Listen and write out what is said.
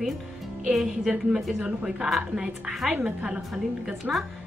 እየ ሒዘልክን መፅእ ዘለኹ፣ ወይ ከዓ ናይ ፀሓይ መከላኸሊ ገፅና።